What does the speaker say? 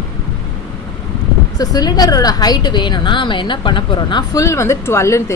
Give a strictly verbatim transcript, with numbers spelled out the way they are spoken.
So சிலிண்டரோட height வேணும்னா நம்ம என்ன பண்ண போகிறோம்னா, ஃபுல் வந்து டுவெல்னு.